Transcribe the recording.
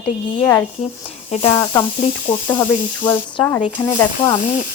গিয়ে আর কি এটা কমপ্লিট করতে হবে রিচুয়ালসটা। আর এখানে দেখো আমি